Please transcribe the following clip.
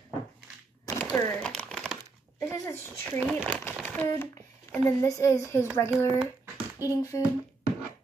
This is his treat food, and then this is his regular eating food.